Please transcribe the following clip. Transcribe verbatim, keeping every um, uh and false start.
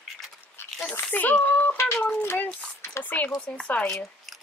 Let's see. Super long list. Let's see who's inside.